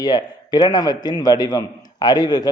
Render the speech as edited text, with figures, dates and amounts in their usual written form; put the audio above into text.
பிரணவத்தின் வடிவம். அறிவுகள்.